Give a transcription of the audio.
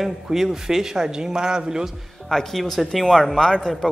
Tranquilo, fechadinho, maravilhoso. Aqui você tem o armário também para